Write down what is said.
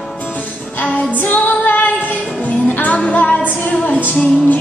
I don't like it when I'm lied to. I change.